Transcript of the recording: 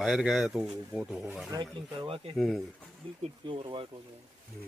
बाहर गए तो वो तो होगा। ड्राई क्लीन करवा के बिल्कुल प्योर वाइट हो जाएगा।